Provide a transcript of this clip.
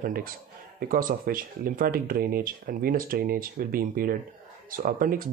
Appendix, because of which lymphatic drainage and venous drainage will be impeded. So appendix.